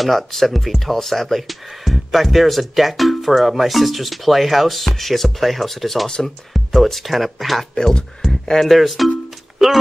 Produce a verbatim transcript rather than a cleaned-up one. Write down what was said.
I'm not seven feet tall, sadly. Back there is a deck for uh, my sister's playhouse. She has a playhouse, it is awesome, though it's kind of half-built. And there's...